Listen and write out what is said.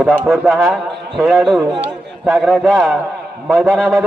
उदापूरचा हा खेळाडू सागराच्या मैदानामध्ये.